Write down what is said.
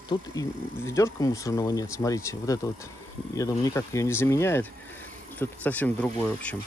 Тут и ведерка мусорного нет, смотрите, вот это вот, я думаю, никак ее не заменяет. Тут совсем другое, в общем.